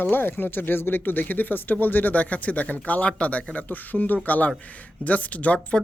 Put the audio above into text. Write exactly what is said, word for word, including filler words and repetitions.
এখন হচ্ছে ড্রেসগুলো একটু দেখিয়ে দিই। First of all যেটা দেখাচ্ছি, দেখেন কালারটা দেখেন, এত সুন্দর কালার, জাস্ট ঝটফট।